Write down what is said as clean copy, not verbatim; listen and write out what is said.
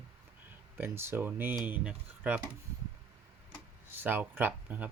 เป็น Sony นะครับ Sound Club นะครับ